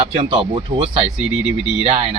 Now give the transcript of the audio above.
เชื่อมต่อบลูทูธใส่ CD DVD ได้นะ